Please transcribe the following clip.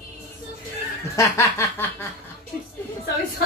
Sabi sa